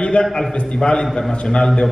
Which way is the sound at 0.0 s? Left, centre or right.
Left.